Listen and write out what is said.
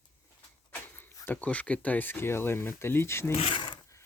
Також китайський, але металічний.